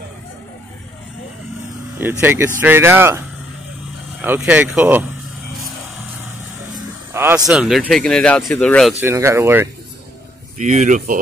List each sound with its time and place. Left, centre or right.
2.0 s speech: centre
4.2 s speech: centre
7.2 s speech: centre
9.0 s speech: centre
10.6 s speech: right